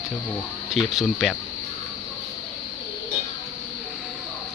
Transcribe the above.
เทอร์โบ TF08